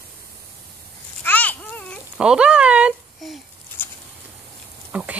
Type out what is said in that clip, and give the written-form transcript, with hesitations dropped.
Hold on. Okay.